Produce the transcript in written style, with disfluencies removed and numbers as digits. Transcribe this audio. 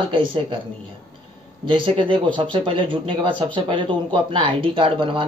कैसे करनी है। जैसे कि देखो, सबसे पहले जुटने के बाद सबसे पहले तो उनको अपना आईडी कार्ड बनवाना।